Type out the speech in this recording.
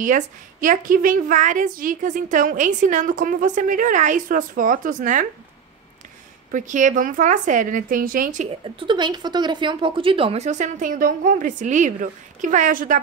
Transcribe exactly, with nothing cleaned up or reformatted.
E aqui vem várias dicas, então, ensinando como você melhorar aí suas fotos, né? Porque, vamos falar sério, né? Tem gente... Tudo bem que fotografia é um pouco de dom, mas se você não tem o dom, compre esse livro, que vai ajudar.